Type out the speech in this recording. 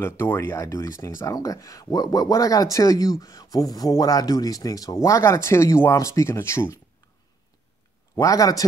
Authority I do these things. I don't got what I got to tell you for what I do these things for. Why I got to tell you why I'm speaking the truth? Why I got to tell